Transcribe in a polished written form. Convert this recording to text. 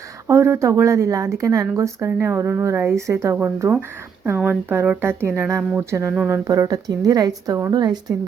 ಅವರು ತೊಗೊಳ್ಳೋದಿಲ್ಲ. ಅದಕ್ಕೆ ನನಗೋಸ್ಕರನೇ ಅವರು ರೈಸೇ ತೊಗೊಂಡ್ರು. ಒಂದು ಪರೋಟ ತಿನ್ನೋಣ, ಮೂರು ಜನನೂ ಒಂದೊಂದು ಪರೋಟ ತಿಂದು ರೈಸ್ ತೊಗೊಂಡು ರೈಸ್ ತಿಂದು.